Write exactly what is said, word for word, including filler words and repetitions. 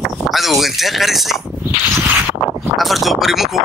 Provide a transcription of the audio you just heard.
Cadowga intee qarisay afartoo beri markuu.